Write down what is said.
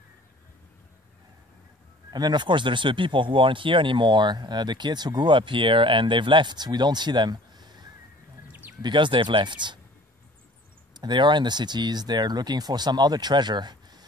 And then, of course, there's the people who aren't here anymore, the kids who grew up here and they've left. We don't see them because they've left. They are in the cities, they're looking for some other treasure.